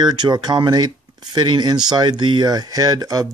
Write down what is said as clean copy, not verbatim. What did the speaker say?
To accommodate fitting inside the head of